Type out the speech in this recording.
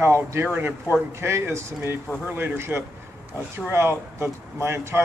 How dear and important Kay is to me for her leadership throughout my entire.